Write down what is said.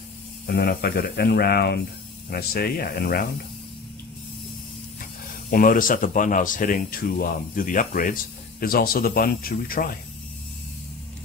And then if I go to end round and I say, yeah, end round, we'll notice that the button I was hitting to do the upgrades is also the button to retry.